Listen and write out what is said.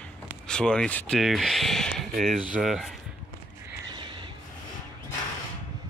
So what I need to do is